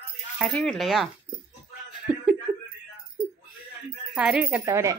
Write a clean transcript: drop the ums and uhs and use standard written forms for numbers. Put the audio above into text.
அறிவு இல்லையா? அறிவு கெட்டவரே.